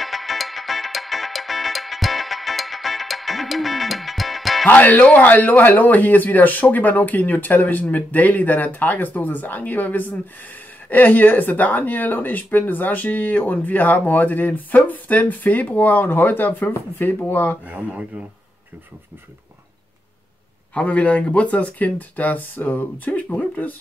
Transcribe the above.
Hallo, hallo, hallo, hier ist wieder Schoki Banoki New Television mit Daily, deiner Tagesdosis Angeberwissen. Er hier ist der Daniel und ich bin der Sashi und wir haben heute den 5. Februar und heute am 5. Februar. Wir haben heute den 5. Februar. Haben wir wieder ein Geburtstagskind, das ziemlich berühmt ist.